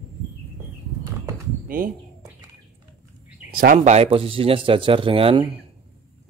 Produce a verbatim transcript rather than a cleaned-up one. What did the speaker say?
Ini sampai posisinya sejajar dengan.